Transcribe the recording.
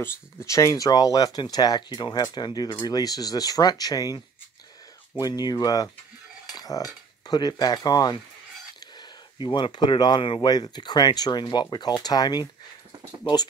The chains are all left intact. You don't have to undo the releases. This front chain, when you put it back on, you want to put it on in a way that the cranks are in what we call timing. Most